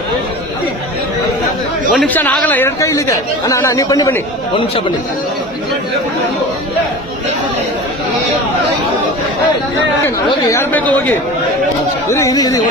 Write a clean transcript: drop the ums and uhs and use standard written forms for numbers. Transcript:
ಒಂದ್ ನಿಮಿಷ ಆಗಲ್ಲ, ಎರಡು ಕೈಲಿದೆ. ಅಣ್ಣ ಅಣ್ಣ ನೀವು ಬನ್ನಿ ಬನ್ನಿ, ಒಂದ್ ನಿಮಿಷ ಬನ್ನಿ. ಹೋಗಿ, ಯಾರು ಬೇಕು ಹೋಗಿ. ಇರಿ ಇರಿ ಇರಿ.